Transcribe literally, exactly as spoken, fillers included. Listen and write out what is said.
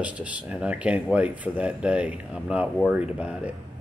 Justice, and I can't wait for that day. I'm not worried about it.